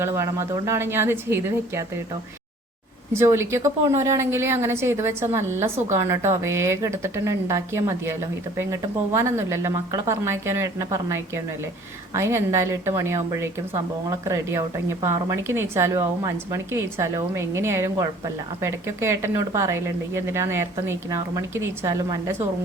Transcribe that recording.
വേണം. അതുകൊണ്ടാണ് ഞാനത് ചെയ്ത് വെക്കാത്തത് കേട്ടോ. ജോലിക്കൊക്കെ പോണവരാണെങ്കിൽ അങ്ങനെ ചെയ്ത് വെച്ചാൽ നല്ല സുഖമാണ് കേട്ടോ. വേഗം എടുത്തിട്ട് തന്നെ ഉണ്ടാക്കിയാൽ മതിയല്ലോ. ഇതിപ്പോൾ എങ്ങോട്ടും പോകാനൊന്നുമില്ലല്ലോ, മക്കളെ പറഞ്ഞയക്കാനോ ഏട്ടനെ പറഞ്ഞയക്കാനോ അല്ലേ. അതിനെന്തായാലും 8 മണിയാകുമ്പോഴേക്കും സംഭവങ്ങളൊക്കെ റെഡി ആവട്ടോ. ഇനിയിപ്പോൾ 6 മണിക്ക് നീച്ചാലും ആവും, 5 മണിക്ക് നീച്ചാലും ആവും, എങ്ങനെയായാലും കുഴപ്പമില്ല. അപ്പോൾ ഇടയ്ക്കൊക്കെ ഏട്ടനോട് പറയലുണ്ട്, ഈ എന്തിനാ നേരത്തെ നീക്കണം, 6 മണിക്ക് നീച്ചാലും എന്റെ ചോറും.